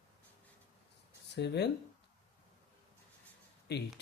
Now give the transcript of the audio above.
7 8।